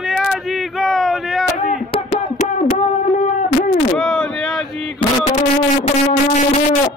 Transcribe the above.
Niazi, go Niazi! Go Niazi, go!